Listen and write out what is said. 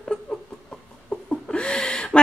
My